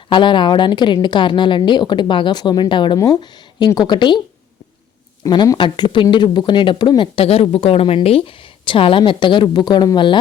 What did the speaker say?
అలా రావడానికి రెండు కారణాలండి. ఒకటి బాగా ఫర్మెంట్ అవ్వడము, ఇంకొకటి మనం అట్లు పిండి రుబ్బుకునేటప్పుడు మెత్తగా రుబ్బుకోవడం అండి. చాలా మెత్తగా రుబ్బుకోవడం వల్ల.